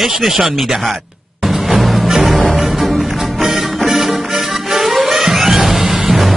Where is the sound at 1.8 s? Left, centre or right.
Centre.